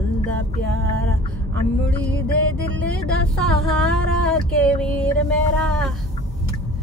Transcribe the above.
दा प्यारा, अमड़ी दे दिल दा सहारा के वीर मेरा।